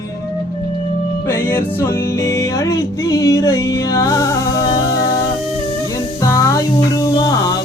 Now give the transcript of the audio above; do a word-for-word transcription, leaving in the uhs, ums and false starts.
பெயர் சொல்லி அழைத்தீரையா. என் தாய் உருவா.